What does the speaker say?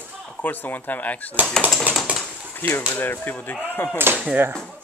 Of course, the one time I actually do pee over there, people do go over. Yeah.